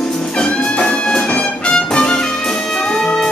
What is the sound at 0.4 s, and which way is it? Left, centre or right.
Music, left.